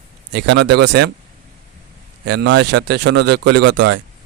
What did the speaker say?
এখানেও দেখো সেম, 9-এর সাথে 0 যোগ করলে কত হয়?